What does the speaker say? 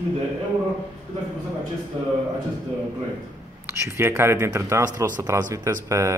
De euro cât ar fi costat acest proiect. Și fiecare dintre dumneavoastră o să transmiteți pe